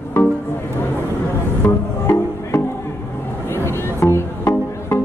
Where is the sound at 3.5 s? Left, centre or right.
Left.